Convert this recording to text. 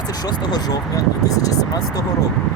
26 жовтня 2017 року.